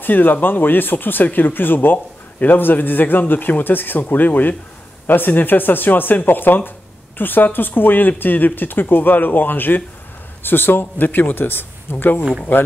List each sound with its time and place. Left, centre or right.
0.0 s speech: left